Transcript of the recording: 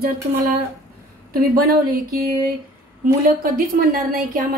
जर तुम्ही बनवली की मुलं कधीच म्हणणार नाही की आम्हाला.